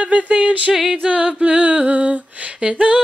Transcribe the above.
Everything in shades of blue. And